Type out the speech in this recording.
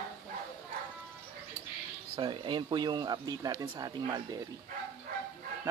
So, ayan po yung update natin sa ating mulberry.